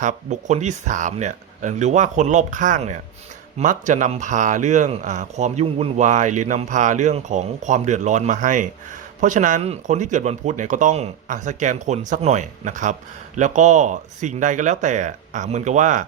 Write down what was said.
ครับบุคคลที่3เนี่ยหรือว่าคนรอบข้างเนี่ย มักจะนำพาเรื่องความยุ่งวุ่นวาย หรือนำพาเรื่องของความเดือดร้อนมาให้ เพราะฉะนั้นคนที่เกิดวันพุธเนี่ยก็ต้องสแกนคนสักหน่อยนะครับ แล้วก็สิ่งใดก็แล้วแต่เหมือนกับว่า